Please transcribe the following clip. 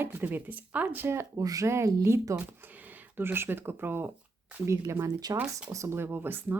Дивитись, адже уже літо. Дуже швидко пробіг для мене час, особливо весна.